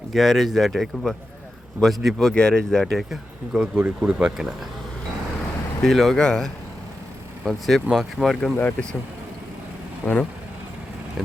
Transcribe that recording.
Garage దాటాక, bus depot garage దాటాక ఇంకో గుడి కుడి పక్కన. ఈలోగా కొంతసేపు మోక్ష మార్గం దాటేసాం మనం.